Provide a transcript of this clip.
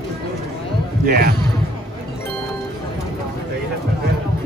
Yeah.